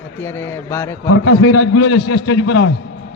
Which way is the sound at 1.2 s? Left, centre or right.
Left.